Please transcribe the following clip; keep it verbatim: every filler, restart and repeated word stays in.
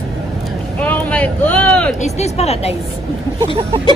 Oh my God. Is this paradise?